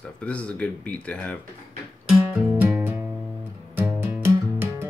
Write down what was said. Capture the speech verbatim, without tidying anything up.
Stuff. But this is a good beat to have.